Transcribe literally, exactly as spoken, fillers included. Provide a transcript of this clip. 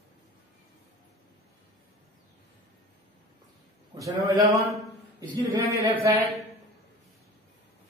Question number eleven, इसकी लिख लेंगे लेफ्ट साइड।